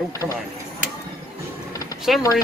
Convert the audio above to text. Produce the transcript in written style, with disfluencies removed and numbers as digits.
Oh, come on. For some reason.